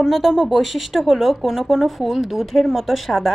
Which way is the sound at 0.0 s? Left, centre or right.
Centre.